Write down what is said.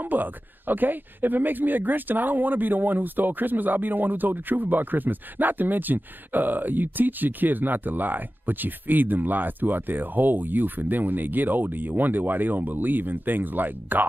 Humbug, okay? If it makes me a Grinch, then I don't want to be the one who stole Christmas. I'll be the one who told the truth about Christmas. Not to mention, you teach your kids not to lie, but you feed them lies throughout their whole youth. And then when they get older, you wonder why they don't believe in things like God.